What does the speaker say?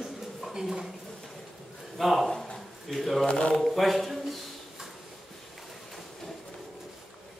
Now, if there are no questions,